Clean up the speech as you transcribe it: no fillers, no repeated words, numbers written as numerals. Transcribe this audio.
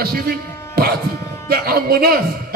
Shivi pati. Da angonas.